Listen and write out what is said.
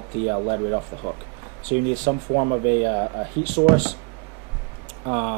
The lead right off the hook. So you need some form of a heat source.